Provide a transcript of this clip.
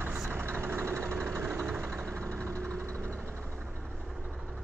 (no speech)